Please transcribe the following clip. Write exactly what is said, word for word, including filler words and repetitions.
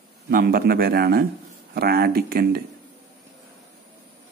നമ്പറിന്റെ പേരാണ് റാഡിക്കൻഡ്.